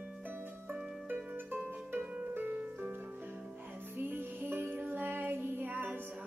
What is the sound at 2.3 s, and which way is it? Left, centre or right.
Music, right.